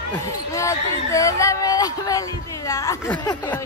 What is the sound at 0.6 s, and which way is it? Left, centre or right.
Speech, centre.